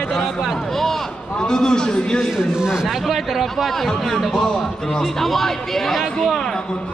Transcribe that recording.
Предыдущее действие меняется. Ногой дорабатывать надо, Вова. Балл красному. Давай, бей! Ногой!